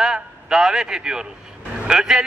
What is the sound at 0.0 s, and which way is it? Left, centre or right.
A man's voice, centre.